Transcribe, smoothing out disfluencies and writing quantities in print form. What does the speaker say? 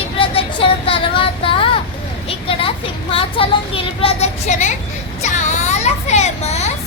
ప్రదక్షిణ తర్వాత ఇక్కడ సింహాచలం గిరి ప్రదక్షిణ చాలా ఫేమస్.